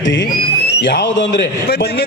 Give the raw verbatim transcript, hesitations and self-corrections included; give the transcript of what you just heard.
ಯಾವ್ದು ಅಂದ್ರೆ ಬನ್ನಿ.